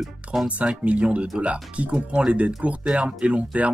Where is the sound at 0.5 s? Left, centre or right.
Right.